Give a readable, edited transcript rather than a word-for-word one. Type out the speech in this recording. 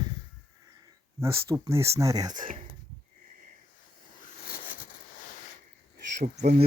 Наступний снаряд. Щоб вони.